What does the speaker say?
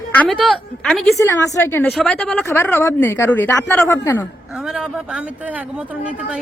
আমি গেছিলাম আশ্রয় কেন্দ্রে, সবাই তো বলো খাবারের অভাব নেই কারোরই, তা আপনার অভাব কেন? আমার অভাব, আমি তো এক মতন নিতে পারি।